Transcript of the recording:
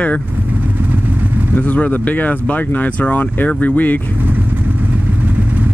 This is where the big ass bike nights are on every week.